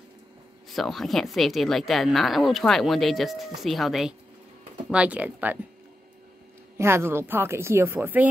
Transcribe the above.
So I can't say if they like that or not. I will try it one day just to see how they like it, but it has a little pocket here for a fan.